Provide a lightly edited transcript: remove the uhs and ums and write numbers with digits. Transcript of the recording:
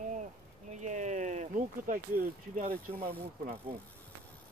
Nu e... Nu cât ai, că cine are cel mai mult până acum?